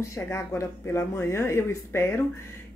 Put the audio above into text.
Chegar agora pela manhã, eu espero.